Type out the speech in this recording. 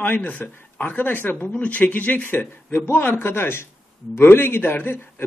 Aynısı. Arkadaşlar bu bunu çekecekse ve bu arkadaş böyle giderdi.